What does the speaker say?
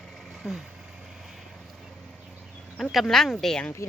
มันกำลังแดงพี่